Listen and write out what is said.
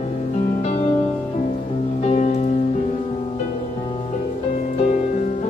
(no speech)